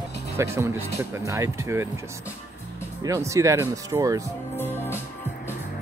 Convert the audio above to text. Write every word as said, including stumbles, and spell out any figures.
It's like someone just took a knife to it and just, you don't see that in the stores.